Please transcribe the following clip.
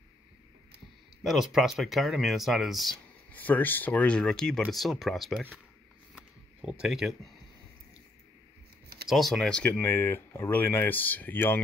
Meadows prospect card. I mean, it's not his first or his rookie, but it's still a prospect. We'll take it. It's also nice getting a really nice young